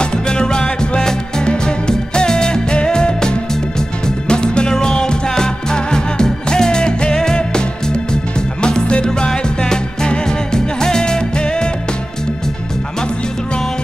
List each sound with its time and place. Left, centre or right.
0.0 s music: left
8.6 s music: left